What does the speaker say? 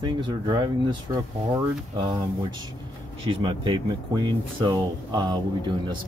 Things are driving this truck hard, which she's my pavement queen, so we'll be doing this.